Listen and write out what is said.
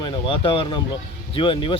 వాతావరణంలో.